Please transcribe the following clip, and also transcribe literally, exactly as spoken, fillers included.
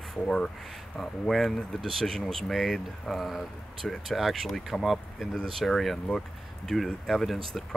For uh, when the decision was made uh, to, to actually come up into this area and look due to evidence that.